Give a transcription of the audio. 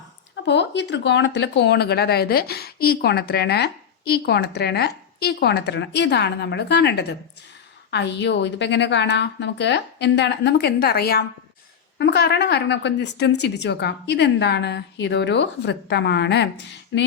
അപ്പോൾ ഈ ത്രികോണത്തിലെ കോണുകൾ, അതായത് ഈ കോണെത്രയാണ്, ഈ കോണെത്രയാണ്, ഈ കോണെത്രയാണ്, ഇതാണ് നമ്മൾ കാണേണ്ടത്. അയ്യോ, ഇതിപ്പോൾ എങ്ങനെ കാണാം? നമുക്ക് എന്തറിയാം? നമുക്ക് അറിയണ കാര്യം നമുക്ക് ജസ്റ്റ് ഒന്ന് ചിന്തിച്ചു നോക്കാം. ഇതെന്താണ്? ഇതൊരു വൃത്തമാണ്. ഇനി